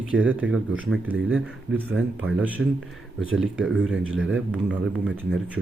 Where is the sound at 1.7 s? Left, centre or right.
Right.